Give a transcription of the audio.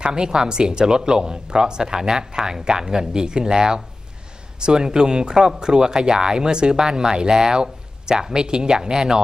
ทำให้ความเสี่ยงจะลดลงเพราะสถานะทางการเงินดีขึ้นแล้ว ส่วนกลุ่มครอบครัวขยายเมื่อซื้อบ้านใหม่แล้วจะไม่ทิ้งอย่างแน่นอน